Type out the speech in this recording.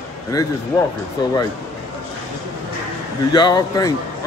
And they just walking. So like, do y'all think?